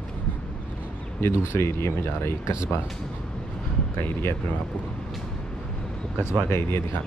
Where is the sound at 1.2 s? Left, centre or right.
Left.